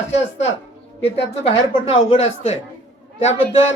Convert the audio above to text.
असे असतात की त्यातनं बाहेर पडणं अवघड असतंय. त्याबद्दल.